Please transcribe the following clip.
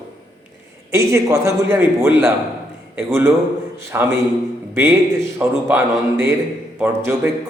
এই যে কথাগুলি আমি বললাম, এগুলো স্বামী বেদ স্বরূপানন্দের পর্যবেক্ষণ।